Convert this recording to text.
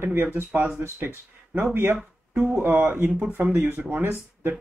We have just passed this text. Now we have two input from the user. One is the